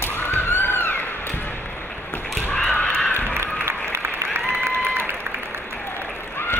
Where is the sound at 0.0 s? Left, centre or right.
Left.